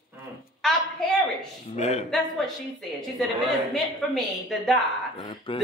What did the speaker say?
I perish. Amen. That's what she said. She said, if it is meant for me to die,